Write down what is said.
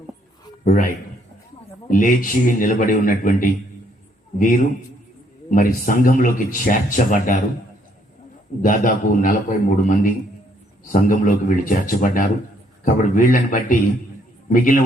Right. లేచి నిలబడి ఉన్నటువంటి వీరు మరి సంఘంలోకి చేర్చబడ్డారు. దాదాపు 43 మంది సంఘంలోకి వీళ్ళు చేర్చబడ్డారు. కాబట్టి వీళ్ళని బట్టి మిగిలిన.